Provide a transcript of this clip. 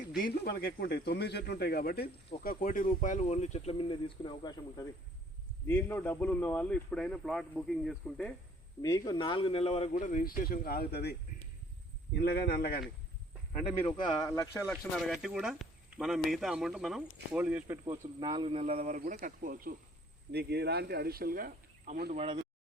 దీంట్లో మనకు ఎక్కువ ఉంటాయి, 9 చెట్లు ఉంటాయి కాబట్టి 1 కోటి రూపాయలు ఓన్లీ చెట్ల మీద తీసుకునే అవకాశం ఉంటుంది. దీంట్లో డబ్బులు ఉన్న వాళ్ళు ఇప్పుడైనా ప్లాట్ బుకింగ్ చేసుకుంటే మీకు 4 నెలల వరకు కూడా రిజిస్ట్రేషన్ ఆగుతుంది, ఇండ్ల కానీ అందులో కానీ. అంటే మీరు 1 లక్ష, 1.5 లక్ష కట్టి కూడా మనం మిగతా అమౌంట్ మనం హోల్డ్ చేసి పెట్టుకోవచ్చు. 4 నెలల వరకు కూడా కట్టుకోవచ్చు. నీకు ఎలాంటి అడిషనల్గా అమౌంట్ పడదు.